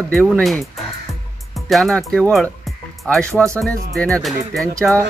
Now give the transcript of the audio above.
देऊनही त्यांना केवळ आश्वासनेच देण्यात आली. त्यांच्या.